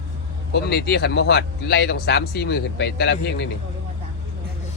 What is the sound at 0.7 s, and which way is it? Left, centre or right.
A man's voice, left.